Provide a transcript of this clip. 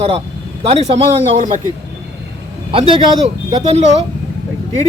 దానికి సమాధానం కావాలి మాకు. అంతేకాదు, గతంలో టీడీ.